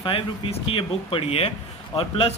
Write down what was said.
5 rupees की ये book पड़ी है और प्लस।